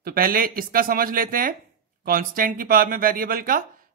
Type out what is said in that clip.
तो पहले इसका समझ लेते हैं, कांस्टेंट की पावर में वेरिएबल का।